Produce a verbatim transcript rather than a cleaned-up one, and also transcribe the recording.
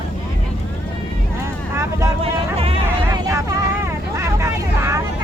ตามไปดอนเมืองนะห้ามกลับ ห้ามกลับอีสาน